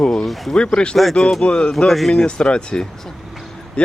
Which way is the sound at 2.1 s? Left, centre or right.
Centre.